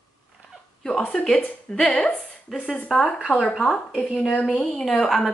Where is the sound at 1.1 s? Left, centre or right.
Centre.